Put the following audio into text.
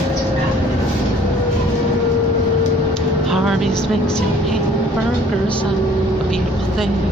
Harvey's makes your hamburgers a beautiful thing.